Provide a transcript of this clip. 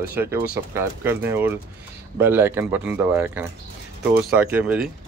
है कि वो सब्सक्राइब कर दें और bell icon button दबाया करें, तो ताकि मेरी।